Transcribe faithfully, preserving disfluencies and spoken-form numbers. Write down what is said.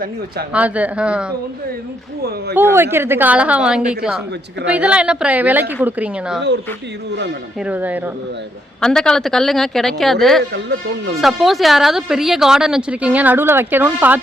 தண்ணி வச்சாங்க. அது ஆ. இப்போ வந்து இதுவும் பூ. பூ வைக்கிறதுக்கு அழகா வாங்கிக்கலாம். இப்போ இதெல்லாம் என்ன பிர- விலைக்கு கொடுக்குறீங்கண்ணா? இது ஒரு தொட்டி இருபது ரூபா மேடம். இருபதாயிரம். இருபதாயிரம் ரூபா. அந்த காலத்து கல்லுங்க, கிடைக்காது. ஒரே கல்ல தோணுனது. சப்போஸ் யாராவது பெரிய கார்டன் வச்சிருக்கீங்க, நடுவுல வைக்கணும்னு.